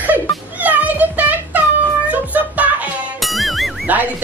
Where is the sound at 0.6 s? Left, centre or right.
Right.